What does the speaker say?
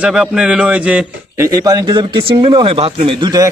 যাবে আপনার এলো এই যে এই পানিটা যাবে কিচেন রুমে হয় বাথরুমে, দুইটা।